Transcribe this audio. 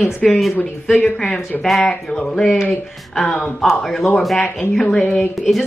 Experience, where do you feel your cramps, your back, your lower leg, or your lower back and your leg. It just